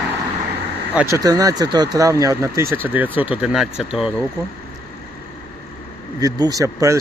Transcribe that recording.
А 14 травня 1911 року відбувся перший.